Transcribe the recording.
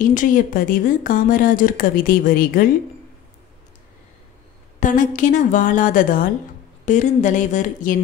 இன்றைய பதிவு காமராஜர் கவிதை வரிகள். தனக்கென வாழாததால் பெருந்தலைவர்.